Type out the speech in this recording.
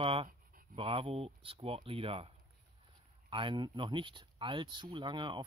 Bravo Squad Leader. Ein noch nicht allzu lange auf